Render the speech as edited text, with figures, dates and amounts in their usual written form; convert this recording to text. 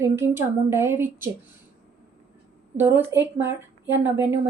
क्लीं क्लीं चामुंडाय विच्चे. दररोज एक माळ या 99.